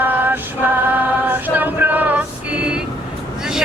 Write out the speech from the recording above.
Marsz, marsz Dąbrowski.